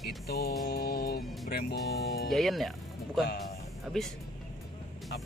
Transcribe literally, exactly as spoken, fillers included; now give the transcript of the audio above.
Itu Brembo Giant ya? Bukan. Habis?